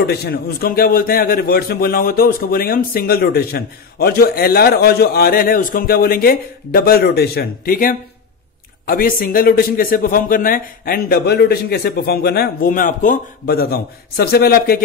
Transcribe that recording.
Rotation, उसको हम क्या बोलते हैं, अगर वर्ड्स में बोलना होगा तो उसको बोलेंगे हम सिंगल रोटेशन। और जो LR और जो RL है उसको हम क्या बोलेंगे, डबल रोटेशन। ठीक है, अब ये सिंगल रोटेशन कैसे परफॉर्म करना है and double rotation कैसे परफॉर्म करना है वो मैं आपको बताता हूं। सबसे पहले आप क्या